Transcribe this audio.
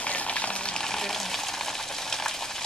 Yeah.